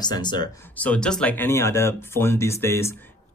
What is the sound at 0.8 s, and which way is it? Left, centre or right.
Speech, centre.